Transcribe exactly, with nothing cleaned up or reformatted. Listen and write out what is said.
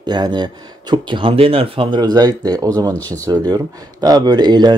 Yani çok ki Hande Yener fanları özellikle o zaman için söylüyorum. Daha böyle eğlenceli.